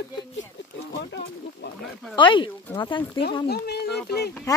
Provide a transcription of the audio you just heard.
Oi, ngorc thanks Stefan.